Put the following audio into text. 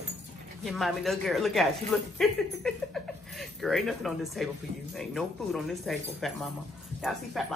Yeah, mommy, little girl, look at she look. Girl, ain't nothing on this table for you. Ain't no food on this table, fat mama. Y'all see fat mama?